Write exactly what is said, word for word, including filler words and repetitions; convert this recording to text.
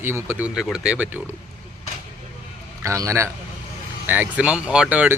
ഈ മുപ്പത്തി മൂന്ന് രൂപ കൊടുത്തേ പറ്റുള്ളൂ. അങ്ങനെ മാക്സിമം ഓട്ടോ എടു.